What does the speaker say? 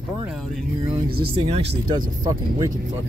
Burnout in here on, because this thing actually does a fucking wicked fucking